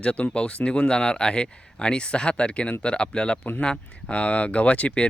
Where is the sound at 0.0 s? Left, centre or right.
Left.